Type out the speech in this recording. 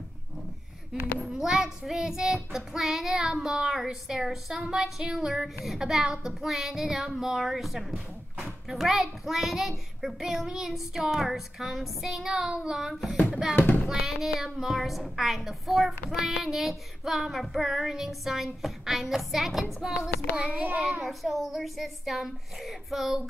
Let's visit the planet of Mars. There's so much to learn about the planet of Mars. The red planet for billion stars. Come sing along about the planet of Mars. I'm the fourth planet from our burning sun. I'm the second smallest planet in our solar system. Folks.